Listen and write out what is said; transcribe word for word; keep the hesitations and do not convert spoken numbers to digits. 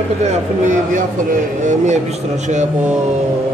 Βλέπετε αφήνει διάφορε, μία επίστρωση από.